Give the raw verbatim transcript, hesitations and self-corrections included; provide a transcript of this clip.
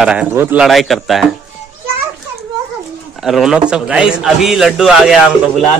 रहा है, बहुत लड़ाई करता है रौनक सब। गाइस अभी लड्डू आ गया, हमको बुला।